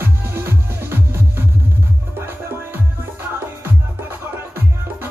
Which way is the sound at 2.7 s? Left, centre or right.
Right.